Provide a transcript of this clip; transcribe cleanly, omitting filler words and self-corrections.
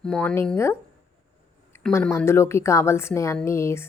Morning మనం అందులోకి కావాల్సినవి అన్నీ.